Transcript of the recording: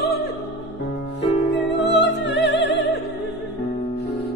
Гляди.